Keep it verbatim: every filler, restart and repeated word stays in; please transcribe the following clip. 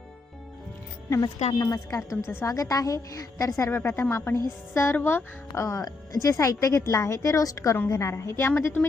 नमस्कार नमस्कार, तुमचं स्वागत आहे. तर सर्वप्रथम आपण हे सर्व जे साहित्य घेतलं आहे ते रोस्ट करून घेणार आहे. यामध्ये तुम्ही.